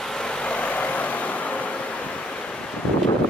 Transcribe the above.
(no speech)